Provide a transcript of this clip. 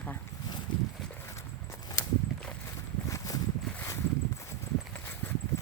ค่ะ